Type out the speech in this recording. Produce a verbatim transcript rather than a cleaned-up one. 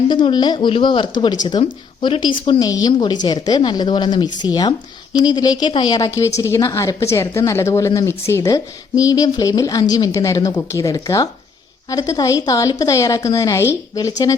രണ്ട് നുള്ള് ഉലുവ വറുത്ത് പൊടിച്ചതും ഒരു ടീസ്പൂൺ നെയ്യും കൂടി ചേർത്ത് നല്ലതുപോലെ ഒന്ന് മിക്സ് ചെയ്യാം. ഇനി ഇതിലേക്ക് തയ്യാറാക്കി വെച്ചിരിക്കുന്ന അരപ്പ് ചേർത്ത് നല്ലതുപോലെ ഒന്ന് മിക്സ് ചെയ്ത് മീഡിയം ഫ്ലെയിമിൽ അഞ്ച് മിനിറ്റ് നേരം ഒന്ന് കുക്ക് ചെയ്തെടുക്കുക. അടുത്തതായി താളിപ്പ് തയ്യാറാക്കുന്നതിനായി വെളിച്ചെണ്ണ.